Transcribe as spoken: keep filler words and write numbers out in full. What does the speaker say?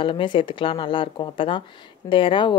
சேர்த்துக்கலாம், நல்லாயிருக்கும். அப்போ தான் இந்த எறா.